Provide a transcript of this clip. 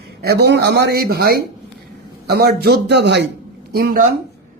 এবং আমার এই ভাই, আমার যোদ্ধা ভাই ইমরান।